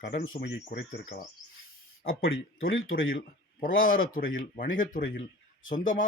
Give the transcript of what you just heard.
கடன் சுமையை குறைத்திருக்கலாம். அப்படி தொழில்துறையில், பொருளாதாரத்துறையில், வணிகத்துறையில் சொந்தமாக.